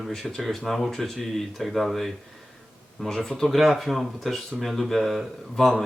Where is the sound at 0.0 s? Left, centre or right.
Centre.